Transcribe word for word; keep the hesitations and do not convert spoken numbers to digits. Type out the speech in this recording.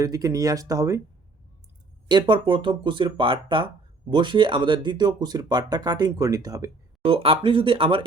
দিকে নিয়ে আসতে হবে। এরপর প্রথম কুচির পার্টটা বসিয়ে আমাদের দ্বিতীয় কুচির পার্টটা কাটিং করে নিতে হবে। তো আপনি যদি আমার